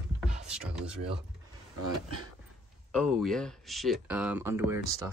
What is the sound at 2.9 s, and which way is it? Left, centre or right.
Speech, centre.